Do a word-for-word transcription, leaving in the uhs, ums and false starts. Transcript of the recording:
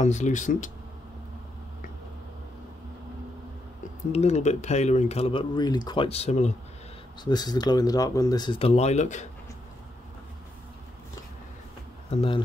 Translucent. A little bit paler in colour, but really quite similar. So this is the glow in the dark one, this is the lilac. And then